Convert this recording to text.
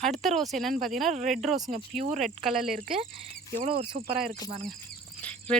அடுத்த ரோஸ் என்னென்னு பார்த்தீங்கன்னா ரெட் ரோஸுங்க. பியூர் ரெட் கலரில் இருக்குது. எவ்வளோ ஒரு சூப்பராக இருக்குது பாருங்கள். ரெட்.